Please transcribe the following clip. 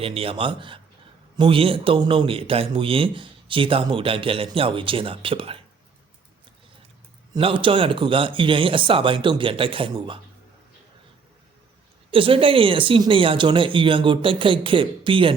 တဲ့နေရာမှာမူရင်းအသုံးနှုန်းတွေအတိုင်းမူရင်းရေးသားမှုအတိုင်းပြန်လည်မျှဝေခြင်းသာဖြစ်ပါတယ်။နောက်အကြောင်းအရာတစ်ခုကအီရန်ရဲ့အစပိုင်းတုံ့ပြန်တိုက်ခိုက်မှုပါ။အစ္စရေးတိုက်လေယာဉ်အစီး200ကျော်နဲ့အီရန်ကိုတိုက်ခိုက်ခဲ့ပြီးတဲ့